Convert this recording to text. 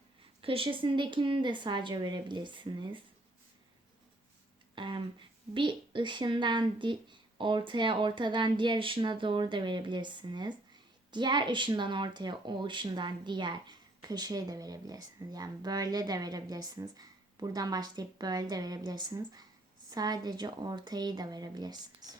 Köşesindekini de sadece verebilirsiniz. Bir ışından ortaya, ortadan diğer ışına doğru da verebilirsiniz. Diğer ışından ortaya, o ışından diğer köşeye de verebilirsiniz. Yani böyle de verebilirsiniz. Buradan başlayıp böyle de verebilirsiniz. Sadece ortayı da verebilirsiniz.